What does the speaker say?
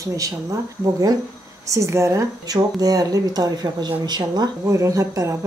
İnşallah. Bugün sizlere çok değerli bir tarif yapacağım inşallah. Buyurun hep beraber.